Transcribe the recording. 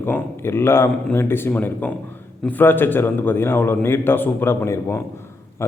எல்லா அம்யூனிட்டிஸும் பண்ணியிருக்கோம். இன்ஃப்ராஸ்ட்ரக்சர் வந்து பார்த்திங்கன்னா அவ்வளோ நீட்டாக சூப்பராக பண்ணியிருப்போம்.